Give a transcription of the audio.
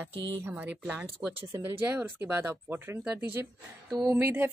ताकि हमारे प्लांट्स को अच्छे से मिल जाए, और उसके बाद आप वाटरिंग कर दीजिए। तो उम्मीद है।